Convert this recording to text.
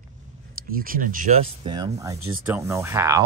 You can adjust them. I just don't know how.